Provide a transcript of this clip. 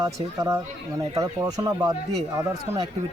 আছে, তারা মানে তাদের পড়াশোনা বাদ দিয়ে আদার্স কোনো অ্যাক্টিভিটি।